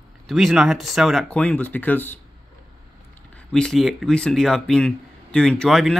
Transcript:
The reason I had to sell that coin was because recently I've been doing driving